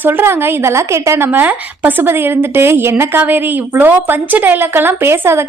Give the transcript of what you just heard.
சொல்றாங்க. இதெல்லாம் கேட்டா நம்ம பசுபதி இருந்துட்டு, என்ன காவேரி இவ்வளோ பஞ்சு டைலாக்கெல்லாம் பேசாத.